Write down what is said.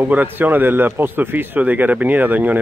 Inaugurazione del posto fisso dei carabinieri ad Agnone